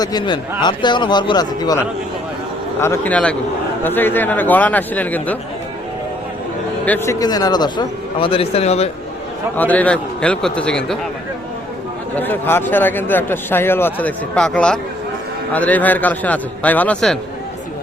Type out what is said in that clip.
কিনবেন, হাট তো এখনো ভরপুর আছে, কি বলেন? আরো কিনা লাগবে। দর্শক, এই যে এনারা গড়ান আসছিলেন কিন্তু ব্যবসায়িক কিন্তু এনারা। দর্শক, আমাদের স্থানীয়ভাবে আমাদের এই ভাই হেল্প করতেছে কিন্তু। দর্শক, হাট সেরা কিন্তু একটা শাহিওয়াল বাচ্চা দেখছি, পাকড়া। আমাদের এই ভাইয়ের কালেকশন আছে। ভাই, ভালো আছেন?